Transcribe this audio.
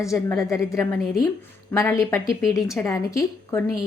జన్మల దరిద్రం అనేది మనల్ని పట్టి పీడించడానికి కొన్ని.